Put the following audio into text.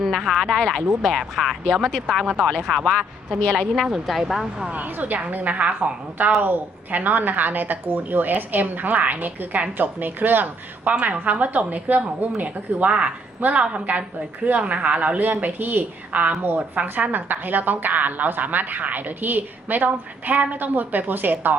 นะคะได้หลายรูปแบบค่ะ เดี๋ยวมาติดตามกันต่อเลยค่ะว่าจะมีอะไรที่น่าสนใจบ้างค่ะ ที่สุดอย่างหนึ่งนะคะของเจ้า Canon นะคะ ในตระกูล EOS M ทั้งหลายเนี่ยคือการจบในเครื่อง ความหมายของคำว่าจบในเครื่องของอุ้มเนี่ยก็คือว่าเมื่อเราทำการเปิดเครื่องนะคะ เราเลื่อนไปที่โหมดฟังก์ชันต่างๆ ที่เราต้องการ เราสามารถถ่ายโดยที่ไม่ต้องแทบไม่ต้องไป process ต่อ